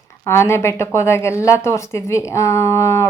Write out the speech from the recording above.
ಆನೆ ಬೆಟ್ಟಕ್ಕೆ ಹೋದಾಗೆಲ್ಲ ತೋರಿಸ್ತಿದ್ವಿ.